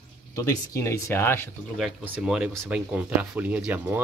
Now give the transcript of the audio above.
Toda esquina aí você acha, todo lugar que você mora aí você vai encontrar folhinha de amora.